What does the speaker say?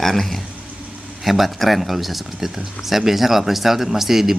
Aneh ya. Hebat, keren kalau bisa seperti itu. Saya biasanya kalau freestyle itu mesti di